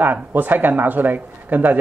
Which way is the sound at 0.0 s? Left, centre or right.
Right.